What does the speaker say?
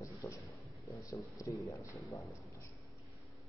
Ne znam točno. 173 ili 172, ne znam točno.